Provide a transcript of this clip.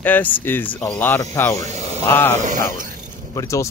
S is a lot of power, a lot of power, but it's also